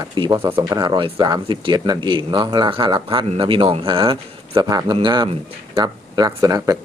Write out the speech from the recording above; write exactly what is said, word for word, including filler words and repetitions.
ปีพศสองพันห้าร้อยสามสิบเจ็ด นั่นเองเนาะราคาหลักพันนะพี่น้องหาสภาพงามๆกับลักษณะแป